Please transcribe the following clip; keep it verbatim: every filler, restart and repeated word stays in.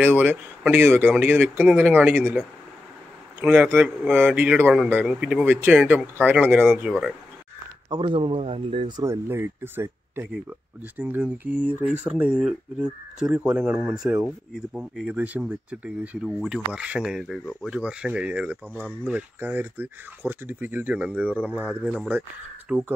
പഴയതുപോലെ വണ്ടിക്ക് ഇത് വെക്കുന്നത്. വണ്ടിക്ക് ഇത് വെക്കുന്ന എന്തായാലും കാണിക്കുന്നില്ല, നമ്മൾ നേരത്തെ ഡീറ്റെയിൽ ആയിട്ട് പറഞ്ഞിട്ടുണ്ടായിരുന്നു. പിന്നെ ഇപ്പോൾ വെച്ച് കഴിഞ്ഞിട്ട് നമുക്ക് കാര്യങ്ങൾ എങ്ങനെയാണെന്ന് വെച്ച് പറയാം. അപ്പുറം നമ്മൾ ഹാൻഡിൽ റേസറും എല്ലാം ഇട്ട് സെറ്റാക്കി വെക്കുക. ജസ്റ്റ് നിങ്ങൾക്ക് എനിക്ക് ഈ റേസറിന്റെ ഒരു ചെറിയ കോലം കാണുമ്പോൾ മനസ്സിലാവും, ഇതിപ്പം ഏകദേശം വെച്ചിട്ട് ഏകദേശം ഒരു ഒരു വർഷം കഴിഞ്ഞിട്ടേക്കുക, ഒരു വർഷം കഴിഞ്ഞായിരുന്നു. ഇപ്പം നമ്മൾ അന്ന് വെക്കാൻ നേരത്ത് കുറച്ച് ഡിഫിക്കൽറ്റി ഉണ്ട്. എന്താ പറയുക, നമ്മൾ ആദ്യമേ നമ്മുടെ സ്റ്റോക്ക്.